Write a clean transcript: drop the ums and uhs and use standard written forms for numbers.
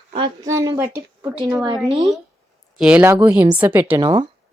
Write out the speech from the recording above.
ఆత్మను బట్టి పుట్టిన వాడిని ఏలాగూ హింస పెట్టునో.